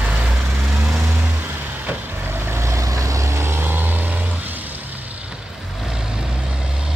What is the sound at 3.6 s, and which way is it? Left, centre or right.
Vehicle, right.